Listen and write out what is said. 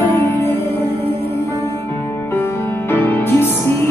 You see.